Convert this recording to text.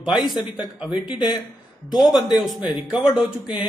22 अभी तक अवेटेड है, 2 बंदे उसमें रिकवर्ड हो चुके हैं।